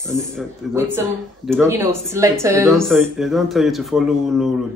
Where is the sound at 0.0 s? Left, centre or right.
Centre.